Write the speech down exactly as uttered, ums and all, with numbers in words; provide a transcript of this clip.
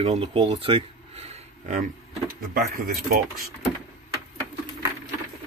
On the quality. Um, the back of this box.